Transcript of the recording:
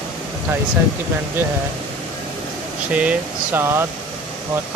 28 size की pant जो है 6, 7 और।